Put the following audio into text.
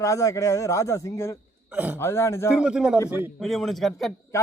ராஜா கிடையாது, ராஜா சிங்கிள். அதுதான் நிஜம். திரும்ப திரும்ப வீடியோ முடிஞ்சு. Cut cut.